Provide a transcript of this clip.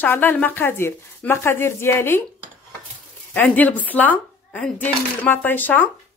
شاء الله المقادير ديالي، عندي البصله، عندي المطيشه.